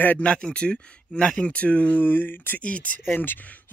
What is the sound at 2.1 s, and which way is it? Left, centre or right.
Speech, left.